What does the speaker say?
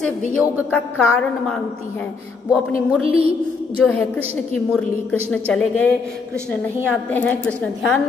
वियोग का कारण मांगती हैं। वो अपनी मुरली जो है, कृष्ण की मुरली, कृष्ण चले गए, कृष्ण नहीं आते हैं, कृष्ण ध्यान।